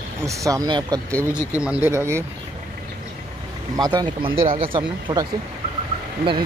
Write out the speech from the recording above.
सामने आपका देवी जी की मंदिर आ गई, माता रानी का मंदिर आ गया सामने छोटा सी।